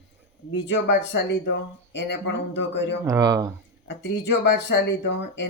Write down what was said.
બીજો બાદશાહ લીધો, એને પણ ઊંધો કર્યો. આ ત્રીજો બાદશાહ લીધો.